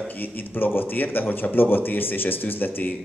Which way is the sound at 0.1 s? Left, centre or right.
Left.